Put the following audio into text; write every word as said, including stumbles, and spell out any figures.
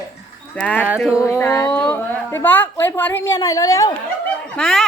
สาธุ พี่ป๊อกอวยพรให้เมียหน่อยเร็วๆมา